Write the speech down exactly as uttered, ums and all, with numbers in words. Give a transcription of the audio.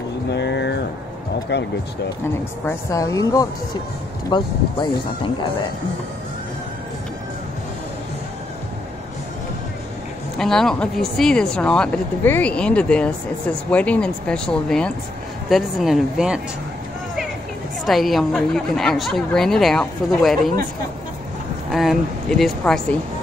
In there, all kind of good stuff. An espresso. You can go up to, to both layers, I think, of it. And I don't know if you see this or not, but at the very end of this, it says wedding and special events. That is an event stadium where you can actually rent it out for the weddings. Um, it is pricey.